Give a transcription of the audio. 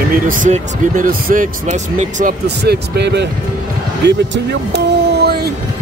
Give me the six. Give me the six. Let's mix up the six, baby. Give it to your boy.